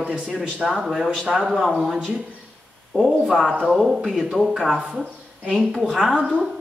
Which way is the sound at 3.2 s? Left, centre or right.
Centre.